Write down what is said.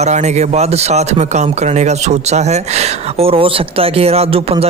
आने के बाद साथ में काम करने का सोचा है। और हो सकता है कि राजू पंजाबी।